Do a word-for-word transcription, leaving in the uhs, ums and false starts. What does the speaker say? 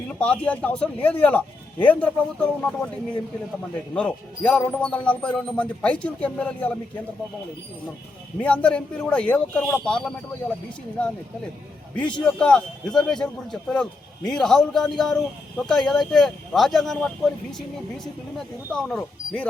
Bill pass చేయాల్సిన అవసరం లేదు. ఇలా కేంద్ర ప్రభుత్వంలో ఉన్నటువంటి మీ ఎంపీలు ఎంతమంది అయితే ఉన్నారో, ఇలా రెండు వందల నలభై రెండు మంది పైచిలుకు ఎమ్మెల్యేలు ఇలా మీ కేంద్ర ప్రభుత్వంలో ఎంపీలు ఉన్నారు. మీ అందరు ఎంపీలు కూడా ఏ ఒక్కరు కూడా పార్లమెంటులో ఇలా బీసీ నినాదాన్ని ఎత్తలేదు, బీసీ యొక్క రిజర్వేషన్ గురించి చెప్పలేదు. మీ రాహుల్ గాంధీ గారు యొక్క ఏదైతే రాజ్యాంగాన్ని పట్టుకొని బీసీని బీసీ బిల్లు మీద తిరుగుతూ ఉన్నారు, మీ.